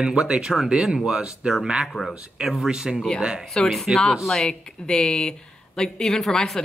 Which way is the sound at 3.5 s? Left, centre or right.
Centre.